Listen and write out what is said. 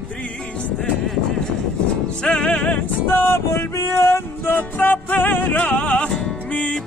Triste, se está volviendo tapera mi.